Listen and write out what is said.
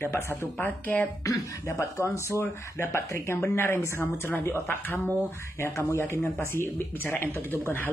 Dapat satu paket, dapat konsul, dapat trik yang benar yang bisa kamu cerna di otak kamu. Ya, kamu yakinkan pasti bicara entok itu bukan hal.